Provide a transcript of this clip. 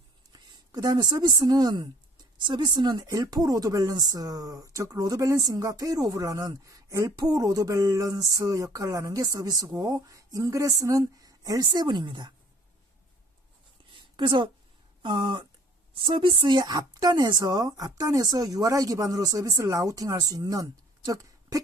그 다음에 서비스는 L4 load balance, 즉 load balancing과 failover를 하는 L4 load balance 역할을 하는 게 서비스고 ingress는 L7입니다. 그래서 서비스의 앞단에서 URI 기반으로 서비스를 routing할 수 있는, 즉.